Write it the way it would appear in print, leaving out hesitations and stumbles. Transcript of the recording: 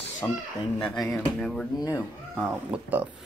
Something that I have never knew. What the?